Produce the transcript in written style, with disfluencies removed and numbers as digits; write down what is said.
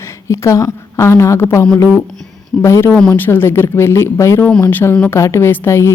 ఇక ఆ నాగపాములు భైరవ మనుషుల దగ్గరికి వెళ్ళి భైరవ మనుషులను కాటివేస్తాయి.